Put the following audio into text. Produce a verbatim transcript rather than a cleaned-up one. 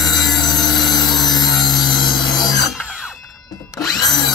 (no speech)